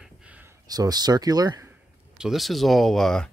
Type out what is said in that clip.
So circular. So this is all